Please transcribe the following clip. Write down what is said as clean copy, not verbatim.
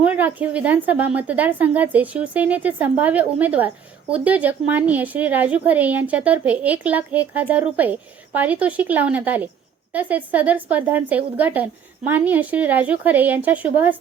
मोहोळ राखीव विधानसभा मतदारसंघाचे शिवसेनेचे संभाव्य उमेदवार उद्योजक माननीय श्री राजू खरे यांच्यातर्फे 1,01,000 रुपये पारितोषिक लावण्यात आले. तसेच सदर स्पर्धांचे उद्घाटन माननीय श्री राजू खरे यांच्या शुभहस्ते.